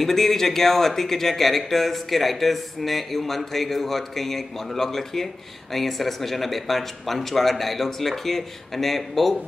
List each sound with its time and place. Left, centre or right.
0.0 s speech: centre